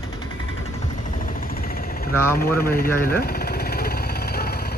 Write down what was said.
രാമപുരം ഏരിയയിൽ.